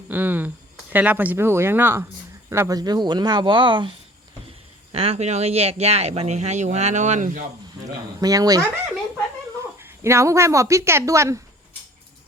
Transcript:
แต่เราไปสิไปหูยังเนาะเราไปสิไปหูน้ำเฮาบ่ อ่ะพี่น้องก็แยกย้ายบัดนี้หาอยู่หานอน มันยังเว้ย ไปแม่เมนไปแม่ลูก อีหนาวมึงไผบอกปิดแก๊สด่วน